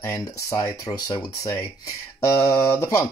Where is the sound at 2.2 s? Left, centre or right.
Left.